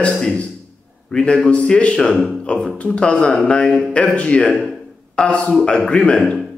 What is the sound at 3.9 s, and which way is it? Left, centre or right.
Speech, centre.